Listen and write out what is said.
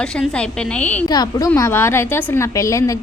Motions అయిపోయినాయి. ఇంకా అప్పుడు మా వారు అయితే అసలు నా పెళ్ళైన దగ్గర.